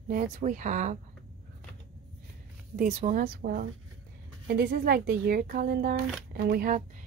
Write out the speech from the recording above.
Next we have this one as well, and this is like the year calendar, and we have